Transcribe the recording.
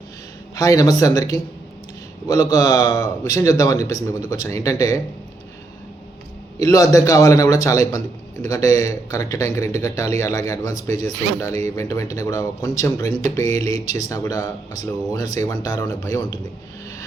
Hi, నమస్తే అందరికీ. ఇవాళ ఒక విషయం చెప్దామని చెప్పేసి మీ ముందుకు వచ్చాను. ఏంటంటే ఇల్లు అద్దెకు కావాలన్నా కూడా చాలా ఇబ్బంది. ఎందుకంటే కరెక్ట్ టైంకి రెంట్ కట్టాలి, అలాగే అడ్వాన్స్ పే చేస్తూ ఉండాలి. వెంట వెంటనే కూడా కొంచెం rent pay late చేసినా కూడా అసలు ఓనర్స్ ఏమంటారో అనే భయం ఉంటుంది.